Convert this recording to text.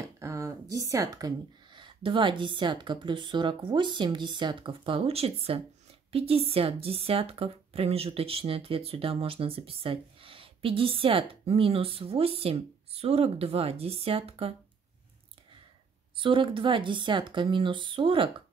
Десятками. 2 десятка плюс 48 десятков получится 50 десятков. Промежуточный ответ сюда можно записать. 50 минус 8 – 42 десятка. 42 десятка минус 40.